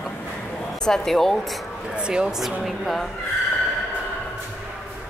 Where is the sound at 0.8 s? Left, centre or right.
Centre.